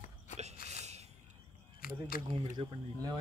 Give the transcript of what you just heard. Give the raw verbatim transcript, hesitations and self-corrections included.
बस एक बार घूम रही ऊपर।